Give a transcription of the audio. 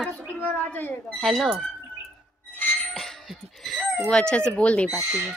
शुक्रवार आ जाइएगा। हेलो, वो अच्छा से बोल नहीं पाती है।